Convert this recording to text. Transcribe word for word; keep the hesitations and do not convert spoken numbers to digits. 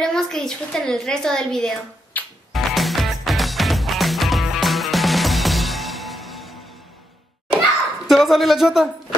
Esperemos que disfruten el resto del video. ¿Te va a salir la chota?